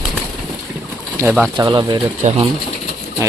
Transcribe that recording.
এই বাচ্চাগুলো বের হচ্ছে এখন।